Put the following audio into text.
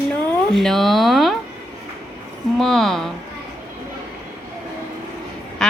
ન. મ.